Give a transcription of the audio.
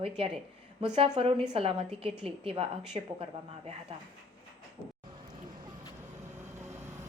હોય ત્યારે મુસાફરોની સલામતી કેટલી તેવા આક્ષેપો કરવામાં આવ્યા હતા.